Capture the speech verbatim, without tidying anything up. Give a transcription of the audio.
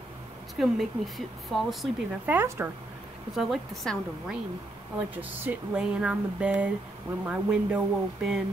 It's gonna make me f- fall asleep even faster, 'cause I like the sound of rain. I like just sit laying on the bed with my window open.